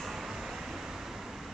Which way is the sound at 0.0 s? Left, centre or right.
Centre.